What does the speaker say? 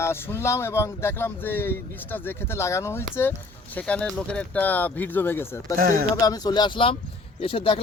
শুনলাম এবং দেখলাম যে এই বীজটা যে ক্ষেতে লাগানো হয়েছে সেখানে লোকের একটা ভিড় জমে গেছে। তা সেইভাবে আমি চলে আসলাম, এসে দেখলাম।